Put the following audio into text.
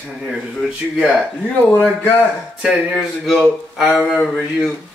10 years, what you got? You know what I got? 10 years ago, I remember you.